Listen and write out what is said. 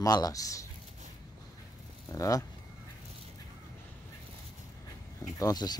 Malas, ¿verdad? Entonces